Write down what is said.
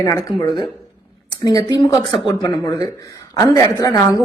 நடக்கும் பொழுது நீங்க திமுக சப்போர்ட் பண்ணும் பொழுது அந்த இடத்துல நாங்க